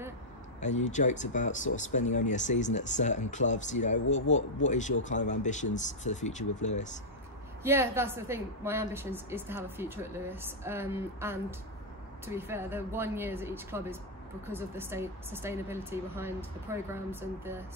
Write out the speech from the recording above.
And you joked about sort of spending only a season at certain clubs. You know, what is your kind of ambitions for the future with Lewes? Yeah, that's the thing. My ambitions is to have a future at Lewes. And to be fair, the 1 years at each club is because of the sustainability behind the programmes and the